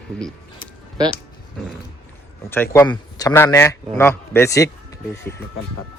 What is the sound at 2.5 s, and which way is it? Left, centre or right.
Speech, centre.